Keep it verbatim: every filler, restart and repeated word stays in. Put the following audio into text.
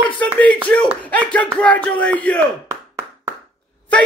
Wants to meet you and congratulate you.